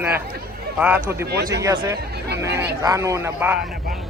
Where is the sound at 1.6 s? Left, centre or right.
Centre.